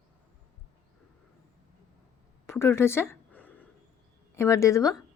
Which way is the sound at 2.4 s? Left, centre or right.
Centre.